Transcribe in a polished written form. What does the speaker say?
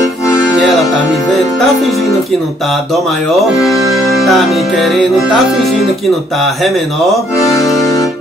E ela tá me vendo, tá fingindo que não tá, Dó maior. Tá me querendo, tá fingindo que não tá, Ré menor.